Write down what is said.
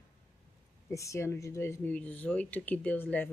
Nesse ano de 2018, que Deus leve.